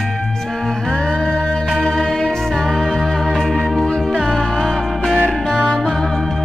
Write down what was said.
Sehelai sampul tak bernama.